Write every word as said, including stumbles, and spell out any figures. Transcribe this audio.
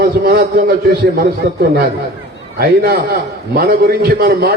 సమానత్వంగా చూసే మనస్తత్వం నాది. అయినా మన గురించి మనం.